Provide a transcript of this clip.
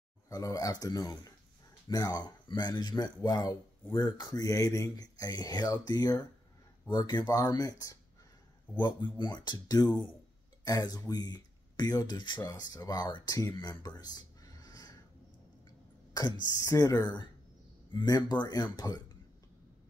Hello, afternoon. Now, management, while we're creating a healthier work environment, what we want to do as we build the trust of our team members, consider member input.